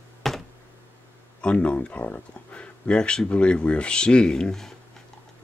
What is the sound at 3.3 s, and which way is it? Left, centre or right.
Speech, left.